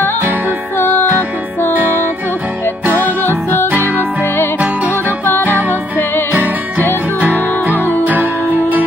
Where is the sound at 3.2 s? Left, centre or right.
Left.